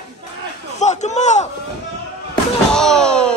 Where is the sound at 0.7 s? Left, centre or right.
Left.